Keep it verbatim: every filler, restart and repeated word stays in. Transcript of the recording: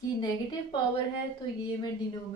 की negative power है, तो ये मैं डिनोमिनेटर।